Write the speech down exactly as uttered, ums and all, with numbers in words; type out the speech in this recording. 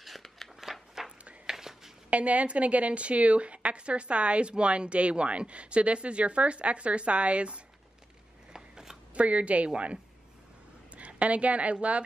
And then it's gonna get into exercise one, day one. So this is your first exercise for your day one. And again, I love